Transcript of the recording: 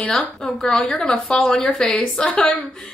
Oh girl, you're gonna fall on your face. I'm